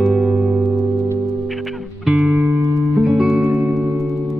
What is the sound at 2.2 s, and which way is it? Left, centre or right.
Music, centre.